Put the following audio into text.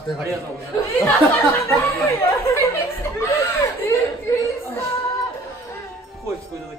ありがとうございます。びっくりした。声聞こえた。